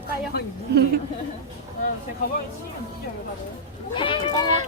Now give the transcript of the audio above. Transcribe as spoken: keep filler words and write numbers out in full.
제 가방에 치면 뒤져요, 다들.